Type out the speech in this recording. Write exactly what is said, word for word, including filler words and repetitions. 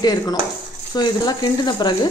இருக்கணும். ஸோ இதெல்லாம் கிண்டின பிறகு.